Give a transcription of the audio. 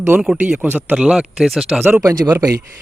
2,69,63,000 रुपयांची भरपाई.